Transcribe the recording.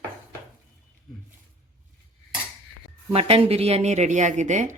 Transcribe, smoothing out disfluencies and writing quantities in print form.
Mutton biryani ರೆಡಿಯಾಗಿದೆ.